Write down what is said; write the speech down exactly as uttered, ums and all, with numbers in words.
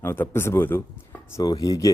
ನಾವು ತಪ್ಪಿಸ್ಬೋದು. ಸೊ ಹೀಗೆ.